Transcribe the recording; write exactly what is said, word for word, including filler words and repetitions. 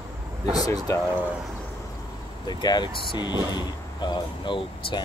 This is the, the Galaxy uh, Note ten.